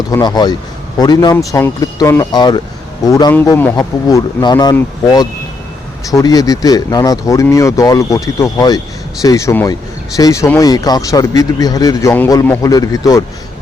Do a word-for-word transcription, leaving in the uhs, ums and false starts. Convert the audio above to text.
আরাধনা হয়। হরিনাম সংকীর্তন আর গৌরাঙ্গ মহাপ্রভুর নানান পদ ছড়িয়ে দিতে নানা ধর্মীয় দল গঠিত হয় সেই সময়। সেই সময়ই কাঁকসার বিদবিহারের জঙ্গলমহলের ভিতর।